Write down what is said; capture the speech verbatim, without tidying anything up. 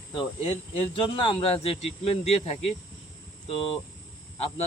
তো এর এর জন্য আমরা যে ট্রিটমেন্ট দিয়ে থাকি, তো আপনার।